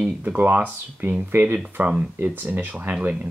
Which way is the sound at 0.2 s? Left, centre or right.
Right.